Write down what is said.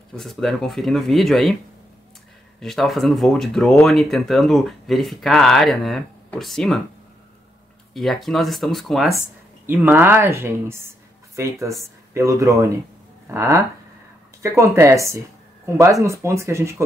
Que vocês puderam conferir no vídeo aí. A gente estava fazendo voo de drone, tentando verificar a área, né, por cima. E aqui nós estamos com as imagens feitas pelo drone, tá? O que que acontece? Com base nos pontos que a gente